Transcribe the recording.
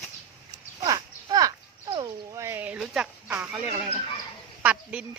อ่ะอ่ะโอ้ยรู้จักเขาเรียกอะไรนะ ปัดดิน